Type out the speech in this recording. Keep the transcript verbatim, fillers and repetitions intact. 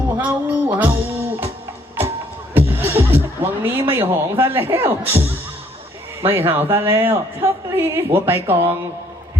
เฮาเฮา วังนี้ไม่หองซะแล้ว ไม่เห่าซะแล้ว โชคดี หัวไปกอง